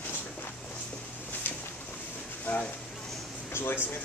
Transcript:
Hi. Would you like some?